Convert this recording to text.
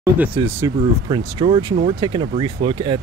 This is Subaru of Prince George, and we're taking a brief look at